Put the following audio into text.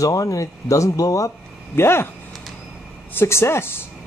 On and it doesn't blow up. Yeah, success.